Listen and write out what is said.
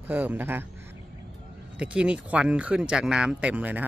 เพิ่มนะคะ แต่กี้นี่ควันขึ้นจากน้ำเต็มเลยนะคะ